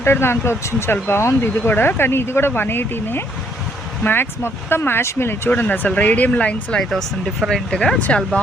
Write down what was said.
దాంట్లో వచ్చింది, చాలా బాగుంది ఇది కూడా. కానీ ఇది కూడా 180నే. మ్యాక్స్ మొత్తం మ్యాష్ మిల్ చూడండి, అసలు రేడియం లైన్స్లో అయితే వస్తుంది డిఫరెంట్గా, చాలా బాగుంది.